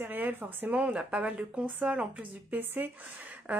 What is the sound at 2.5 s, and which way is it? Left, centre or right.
Speech, right.